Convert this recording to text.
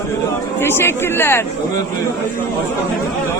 Teşekkürler. Ömer Bey, başkanımızı.